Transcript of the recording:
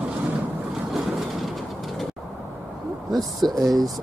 This is